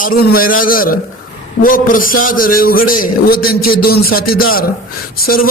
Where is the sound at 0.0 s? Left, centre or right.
Left.